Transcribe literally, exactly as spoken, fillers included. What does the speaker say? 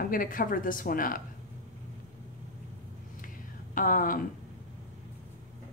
I'm gonna cover this one up. Um,